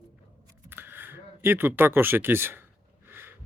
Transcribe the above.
І тут також якісь.